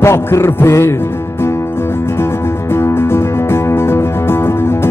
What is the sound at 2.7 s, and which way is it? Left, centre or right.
Music, left.